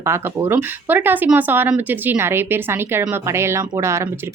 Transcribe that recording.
பார்க்க போகிறோம். புரட்டாசி மாதம் ஆரம்பிச்சிருச்சு. நிறைய பேர் சனிக்கிழமை படையெல்லாம் போட ஆரம்பிச்சிருப்பீங்க.